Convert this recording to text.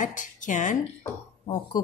Can occupy.